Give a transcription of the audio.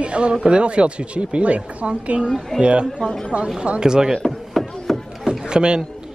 But they don't feel too cheap either. Like clonking. Yeah. Clunk, clunk, clunk. Because look at, come in.